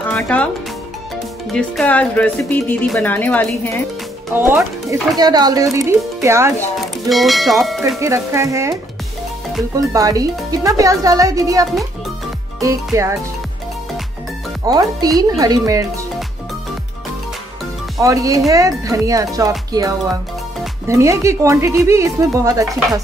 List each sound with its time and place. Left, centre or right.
0.1 s speech: centre
1.5 s speech: centre
4.3 s speech: centre
5.1 s speech: centre
6.8 s speech: centre
8.0 s speech: centre
9.8 s speech: centre
14.7 s speech: centre
17.9 s speech: centre